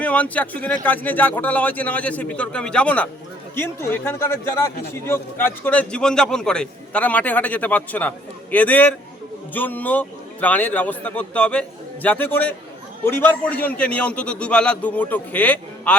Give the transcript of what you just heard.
আমি মানছি 100 দিনের কাজ নিয়ে যা ঘোটালা হয়েছে না হয়েছে সে বিতর্কে আমি যাব না, কিন্তু এখানকার যারা কৃষিজ কাজ করে জীবনযাপন করে তারা মাঠে ঘাটে যেতে পারছে না। এদের জন্য ত্রাণের ব্যবস্থা করতে হবে, যাতে করে পরিবার পরিজনকে নিয়ে অন্তত দুবেলা দুমুঠো খেয়ে আর।